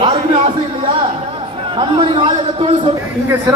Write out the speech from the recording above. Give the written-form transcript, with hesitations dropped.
யாருக்குமே ஆசை இல்லையா? கண்மணி நாயகத்தோடு சொல். இங்கே.